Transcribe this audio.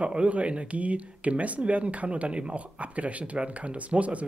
eure Energie gemessen werden kann und dann eben auch abgerechnet werden kann. Das muss also